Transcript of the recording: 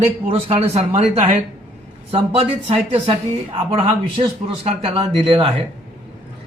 अनेक पुरस्काराने सन्मानित आहेत. संपादित साहित्यासाठी आपण हा विशेष पुरस्कार त्यांना दिलेला आहे.